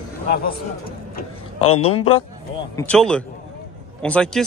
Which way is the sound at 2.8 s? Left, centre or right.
Centre.